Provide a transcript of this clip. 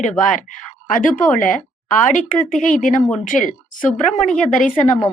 விடுவார். அதுபோல ஆடிக்கிருத்திகை தினம் ஒன்றில் சுப்பிரமணிய தரிசனமும்.